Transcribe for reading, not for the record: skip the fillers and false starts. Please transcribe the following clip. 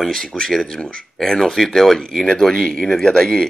Αγωνιστικούς χαιρετισμούς. Ενωθείτε όλοι. Είναι εντολή, είναι διαταγή.